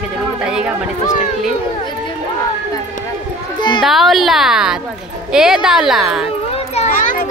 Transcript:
जरूर बताइएगा हमारे सिस्टर के लिए। दौलत, ए दौलत।